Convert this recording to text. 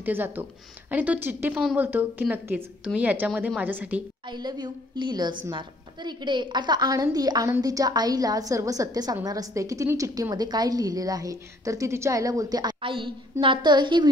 तिथे जातो आणि तो चिठ्ठी पाहून बोलतो की नक्कीच तुम्ही याच्यामध्ये माझ्यासाठी I love you लिहिलं असणार. तर इकडे आता आनंदी आनंदीच्या आईला सर्व सत्य सांगणार असते की तिने चिठ्ठीमध्ये काय लिहिलेलं आहे. तर ती तिच्या आईला बोलते, आई नातं हे.